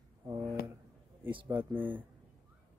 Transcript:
और इस बात में।